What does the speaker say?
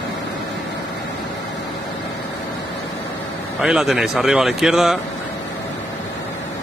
Ahí la tenéis, arriba a la izquierda.